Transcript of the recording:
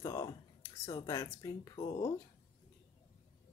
So that's being pulled.